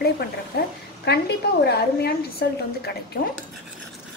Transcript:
Apply பண்ணுறப்ப கண்டிப்பாக ஒரு அருமையான ரிசல்ட் வந்து கிடைக்கும்.